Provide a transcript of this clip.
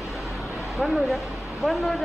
बंद हो जा, बंद हो जा।